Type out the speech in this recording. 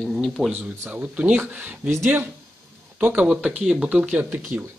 Не пользуются. А вот у них везде только вот такие бутылки от текилы.